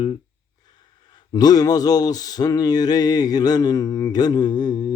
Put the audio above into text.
Duymaz olsun yüreği gülenin gönül.